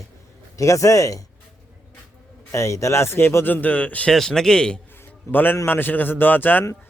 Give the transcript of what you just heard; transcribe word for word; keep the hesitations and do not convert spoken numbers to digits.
ঠিক আছে? এই তাহলে আজকে এই পর্যন্ত শেষ নাকি? বলেন, মানুষের কাছে দোয়া চান।